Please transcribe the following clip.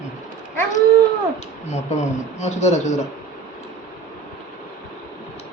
മുട്ട വേണം. ആ, സുതരാ സുതരാ.